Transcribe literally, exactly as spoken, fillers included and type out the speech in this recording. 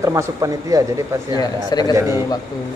Termasuk panitia, jadi pasti ada Ya, sering terjadi ketemu waktu.